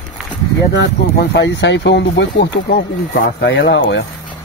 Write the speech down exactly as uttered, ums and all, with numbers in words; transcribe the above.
E é danado quando faz isso aí, foi onde o boi cortou com o casco. Aí ela, olha.